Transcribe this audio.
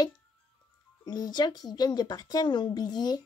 Les gens qui viennent de partir l'ont oublié.